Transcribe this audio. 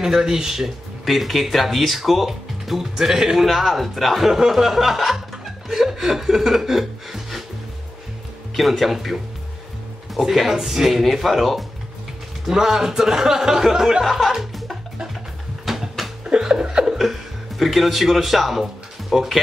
Mi tradisci? Perché tradisco tutte. Un'altra. Che non ti amo più. Ok, me ne farò un'altra. Perché non ci conosciamo. Ok.